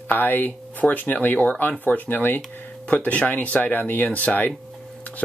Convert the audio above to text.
I fortunately or unfortunately put the shiny side on the inside. So